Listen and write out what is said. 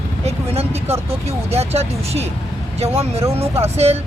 एक विनंती करतो की उद्याच्या दिवशी जेव्हा मिरवणूक असेल.